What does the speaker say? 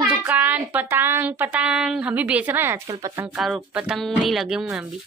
दुकान पतंग पतंग हम भी बेच रहे हैं आजकल, पतंग का पतंग में ही लगे हुए हैं हम भी।